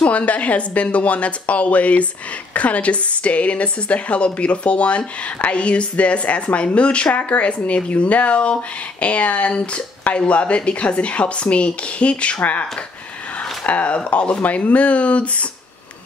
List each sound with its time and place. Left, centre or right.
0.0 s a woman's voice: left
12.4 s a woman's voice: left
13.7 s a woman's voice: left